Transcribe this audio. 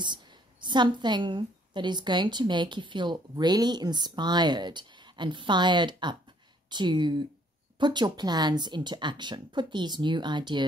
Something that is going to make you feel really inspired and fired up to put your plans into action, put these new ideas.